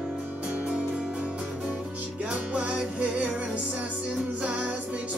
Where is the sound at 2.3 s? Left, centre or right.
Right.